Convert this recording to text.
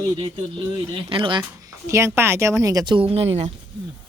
ยได้ต้นเลยได้ อันลูกอ่ะ เถียงป้าเจ้ามันเห็นกระสูงนั่นนี่นะ